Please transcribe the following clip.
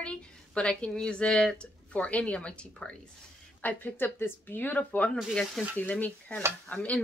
But I can use it for any of my tea parties. I picked up this beautiful, I don't know if you guys can see, let me kind of, I'm in